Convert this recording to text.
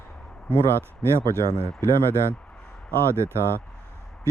Murat ne yapacağını bilemeden adeta.